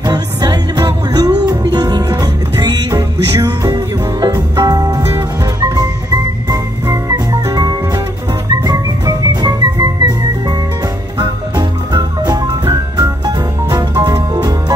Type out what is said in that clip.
Faut seulement l'oublier, et puis jouions.